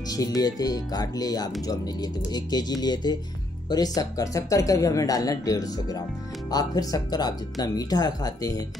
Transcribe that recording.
छील लिए थे, काट लिए, आप जो हमने लिए थे वो 1 केजी लिए थे। और ये शक्कर का भी हमें डालना है 150 ग्राम। आप फिर शक्कर आप जितना मीठा खाते हैं।